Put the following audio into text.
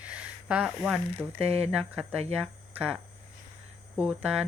bhavantu te. Nakkhattayakkhabhūtānaṃ